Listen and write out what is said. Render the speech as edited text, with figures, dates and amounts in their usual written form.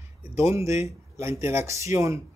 Donde la interacción.